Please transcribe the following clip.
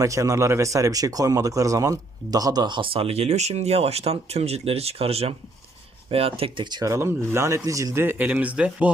Kenarlara vesaire bir şey koymadıkları zaman daha da hasarlı geliyor. Şimdi yavaştan tüm ciltleri çıkaracağım. Veya tek tek çıkaralım. Lanetli cildi elimizde bu.